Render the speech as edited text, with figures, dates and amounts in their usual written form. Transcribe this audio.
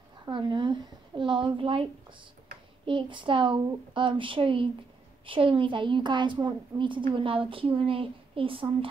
I don't know, a lot of likes, that will show me that you guys want me to do another Q&A sometime.